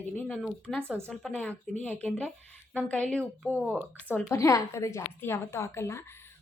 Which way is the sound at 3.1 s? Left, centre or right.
Centre.